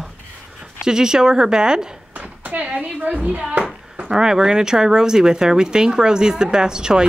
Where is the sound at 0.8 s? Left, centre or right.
Centre.